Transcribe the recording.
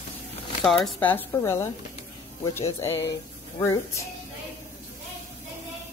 Sarsaparilla, which is a root.